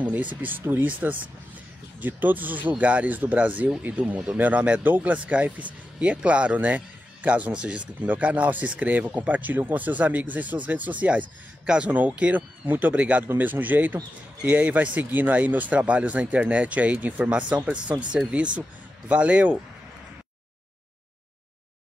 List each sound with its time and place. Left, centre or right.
0.0 s speech: right